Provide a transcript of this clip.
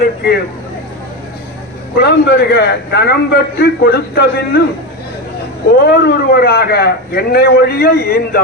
குளம் பெருக தனம் பெற்று கொடுத்த பின்னும் ஓர் ஒருவராக என்னை ஒழிய இந்த.